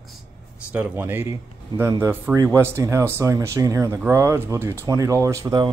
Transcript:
Instead of $180. And then the free Westinghouse sewing machine here in the garage, we'll do $20 for that one.